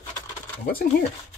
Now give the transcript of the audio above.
And what's in here?